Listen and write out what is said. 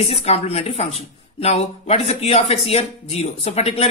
This is complementary function. Now what is the q of x here? 0. So particularly